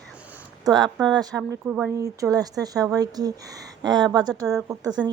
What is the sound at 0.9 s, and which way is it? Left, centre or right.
Speech, centre.